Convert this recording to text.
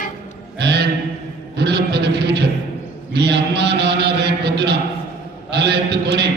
And good luck for the future. మీ అమ్మ నాన్న రేపు పొద్దున తల ఎత్తుకొని.